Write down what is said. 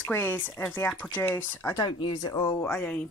Squeeze of the apple juice. I don't use it all, I only